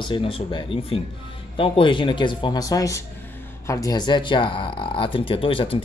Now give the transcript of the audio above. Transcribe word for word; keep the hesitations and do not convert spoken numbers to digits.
Vocês não souberem. Enfim, então corrigindo aqui as informações, hard reset A, A trinta e dois, A trinta.